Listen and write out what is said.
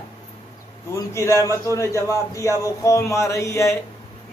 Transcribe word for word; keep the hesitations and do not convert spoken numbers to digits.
तो उनकी रहमतों ने जवाब दिया, वो कौम आ रही है।